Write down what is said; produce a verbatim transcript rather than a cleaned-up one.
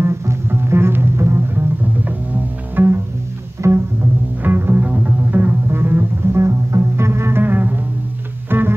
(no speech)